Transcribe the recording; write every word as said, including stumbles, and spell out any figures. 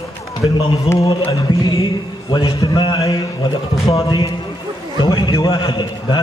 بالمنظور البيئي والاجتماعي والاقتصادي كوحدة واحدة.